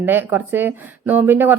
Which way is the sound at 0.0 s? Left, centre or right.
Centre.